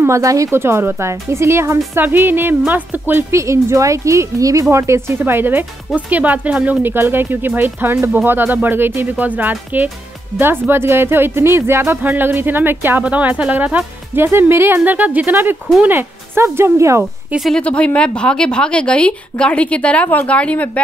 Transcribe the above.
मज़ा ही कुछ और होता है। इसलिए हम सभी ने मस्त कुल्फ़ी इंजॉय की, ये भी बहुत टेस्टी थी by the way. उसके बाद फिर हम लोग निकल गए क्योंकि भाई ठंड बहुत ज़्यादा बढ़ गई थी, because रात के 10 बज गए थे और इतनी ज़्यादा ठंड लग रही थी ना, मैं क्या बताऊँ, ऐसा लग रहा था जैसे मेरे अंदर का जितना भी खून है सब जम गया हो। इसलिए तो भाई मैं भागे भागे गई गाड़ी की तरफ और गाड़ी में।